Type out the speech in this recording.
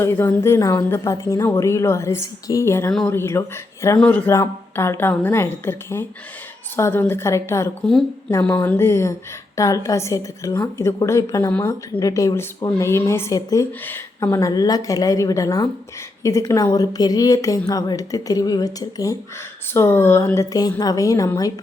இது வந்து நான் வந்து பார்த்திங்கன்னா 1 கிலோ அரிசிக்கு 200 கிராம் டால்ட்டா வந்து நான் எடுத்திருக்கேன். ஸோ அது வந்து கரெக்டாக இருக்கும். நம்ம வந்து டால்ட்டா சேர்த்துக்கலாம். இது கூட இப்போ நம்ம 2 டேபிள் ஸ்பூன் நெய்யுமே சேர்த்து நம்ம நல்லா கிளறி விடலாம். இதுக்கு நான் ஒரு பெரிய தேங்காவை எடுத்து திருவி வச்சுருக்கேன். ஸோ அந்த தேங்காவையும் நம்ம இப்போ.